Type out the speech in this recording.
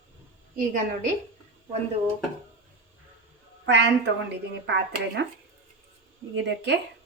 ಈಗ ನೋಡಿ, ಒಂದು ಪ್ಯಾನ್ ತೊಗೊಂಡಿದ್ದೀನಿ, ಪಾತ್ರೆನ. ಈಗ ಇದಕ್ಕೆ